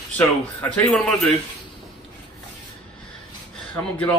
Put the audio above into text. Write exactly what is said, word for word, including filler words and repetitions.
So I tell you what I'm gonna do. I'm gonna get all